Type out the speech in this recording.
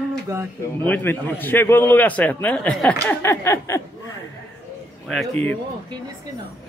Muito bem. Chegou no lugar certo, né? Olha aqui. Quem disse que não?